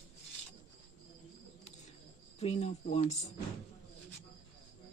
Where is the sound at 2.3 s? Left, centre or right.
Left.